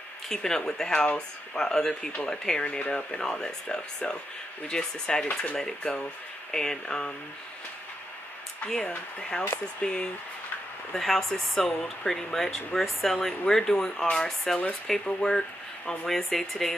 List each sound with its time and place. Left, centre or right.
0.3 s speech: centre
9.8 s speech: centre
11.0 s speech: centre